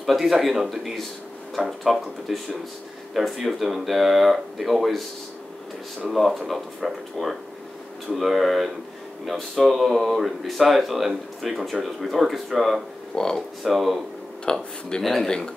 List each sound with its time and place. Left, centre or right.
0.0 s speech: centre
6.0 s speech: centre
13.1 s speech: centre
13.7 s speech: centre
14.4 s speech: centre